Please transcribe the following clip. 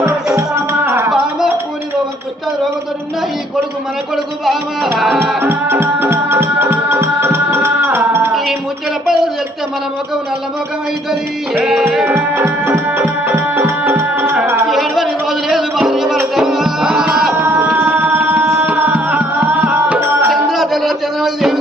బామ కూలి రోగం కుష్ట రోగంతో ఉన్న ఈ కొడుకు మన కొడుకు బామ. ఈ ముచ్చల పదవులు వెళ్తే మన ముఖం నల్ల ముఖం అవుతుంది. ఏడవని రోజు లేదు భార్య భర్త. చంద్ర చంద్రదేవి.